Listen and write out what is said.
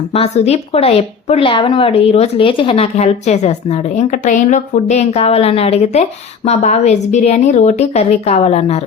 మా సుదీప్ కూడా ఎప్పుడు లేవని వాడు ఈ రోజు లేచి నాకు హెల్ప్ చేసేస్తున్నాడు. ఇంకా ట్రైన్లో ఫుడ్ ఏం కావాలని అడిగితే మా బావ వెజ్ బిర్యానీ, రోటీ, కర్రీ కావాలన్నారు.